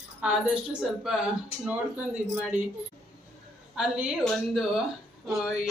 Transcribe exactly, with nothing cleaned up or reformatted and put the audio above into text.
ಆದಷ್ಟು ಸ್ವಲ್ಪ ನೋಡ್ಕೊಂಡು ಇದು ಮಾಡಿ. ಅಲ್ಲಿ ಒಂದು.